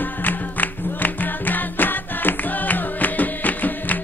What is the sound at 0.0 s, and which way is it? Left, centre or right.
Music, left.